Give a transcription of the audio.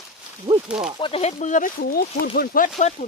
อุ้ย พ่อ ว่าแต่เห็ดเบื่อไปสู พุ่นพุ่น เฟิดเฟิดพุ่น